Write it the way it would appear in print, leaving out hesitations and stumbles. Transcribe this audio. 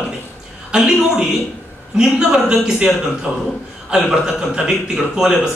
ಅಲ್ಲಿ ನೋಡಿ ನಿಮ್ನ ವರ್ಗಕ್ಕೆ ಸೇರಿದಂಥವರು ಅಲ್ಲಿ ಬರ್ತಕ್ಕಂಥ ವ್ಯಕ್ತಿಗಳು ಕೋಲೆ.